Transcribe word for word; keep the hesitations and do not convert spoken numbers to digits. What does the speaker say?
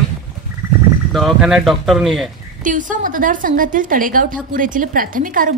दवाखान्यात डॉक्टर नाही आहे. तिवसा मतदारसंघातील तळेगाव ठाकूर येथील प्राथमिक आरोग्य.